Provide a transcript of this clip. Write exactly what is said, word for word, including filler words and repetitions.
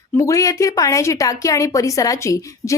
मुगळी येथील पाण्याची टाकी आणि परिसराची.